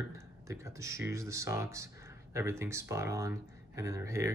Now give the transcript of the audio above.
They've got the shoes, the socks, everything spot on, and then their hair.